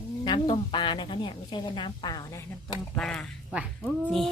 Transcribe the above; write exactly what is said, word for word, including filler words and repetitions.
น้ำต้มปลานะคะเนี่ยไม่ใช่ว่าน้ำเปล่านะ น้ำต้มปลา ว่ะ นี่